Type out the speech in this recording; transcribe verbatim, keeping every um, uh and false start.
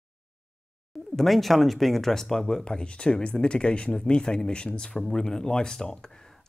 The main challenge being addressed by Work Package two is the mitigation of methane emissions from ruminant livestock.